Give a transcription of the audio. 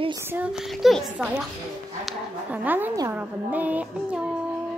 수도 있어요. 그러면은 여러분들 안녕.